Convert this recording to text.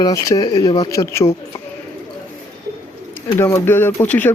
আসছে। এই যে বাচ্চার চোখ, এটা আমার 2025-এর।